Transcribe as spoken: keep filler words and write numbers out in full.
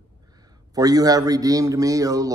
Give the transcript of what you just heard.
For you have redeemed me, O Lord.